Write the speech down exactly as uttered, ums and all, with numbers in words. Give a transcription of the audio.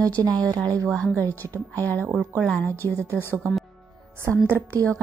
അനുയോജ്യനായ ഒരാളെ വിവാഹം കഴിച്ചിട്ടും അയാളെ ഉൾക്കൊള്ളാനോ ജീവിതത്തിൽ സുഖമോ സംതൃപ്തിയോ.